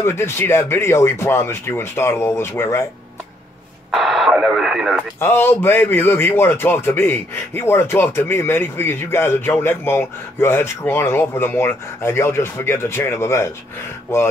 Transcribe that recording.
Never did see that video he promised you and started all this with, right? I never seen a video. Oh, baby, look, he want to talk to me. He want to talk to me, man. He figures you guys are Joe Neckbone, your head screw on and off in the morning, and y'all just forget the chain of events. Well,